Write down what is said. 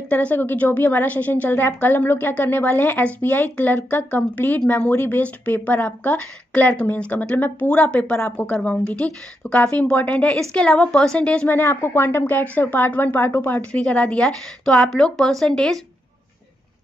तरह से, क्योंकि जो भी हमारा सेशन चल रहा है, अब कल हम लोग क्या करने वाले हैं, SBI clerk का complete memory based paper आपका क्लर्क मेंस का, मतलब मैं पूरा पेपर आपको करवाऊंगी, ठीक। तो काफ़ी इंपॉर्टेंट है। इसके अलावा परसेंटेज मैंने आपको क्वांटम कैट से part 1, part 2, part 3 करा दिया है, तो आप लोग परसेंटेज।